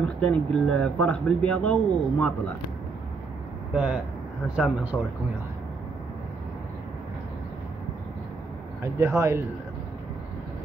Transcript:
مختنق الفرخ بالبيضة وما طلع، فهسه أصور لكم إياها. عندي هاي.